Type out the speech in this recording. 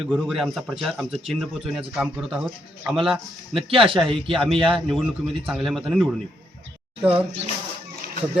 घरोघरी आमचा प्रचार, आमचं चिन्ह पोहोचवण्याचं काम करत आहोत. आम्हाला नक्की आशा आहे की आम्ही या निवडणुकीमध्ये चांगल्या मताने निवडून येऊ. नमस्कार. सध्या.